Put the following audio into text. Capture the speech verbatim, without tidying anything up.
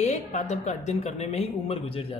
एक पादप का अध्ययन करने में ही उम्र गुजर जाती।